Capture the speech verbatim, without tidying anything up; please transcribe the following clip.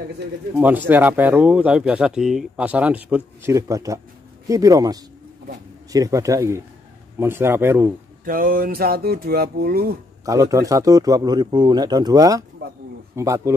Monstera Peru, tapi biasa di pasaran disebut sirih badak. Iki piro, Mas? Apa? Sirih badak iki. Monstera Peru. Daun satu dua puluh. Kalau daun satu dua puluh ribu, nek daun dua empat puluh. empat puluh.